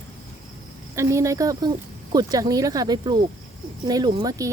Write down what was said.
อันนี้น้อยก็เพิ่งขุดจากนี้แล้วค่ะไปปลูกในหลุมเมื่อกี้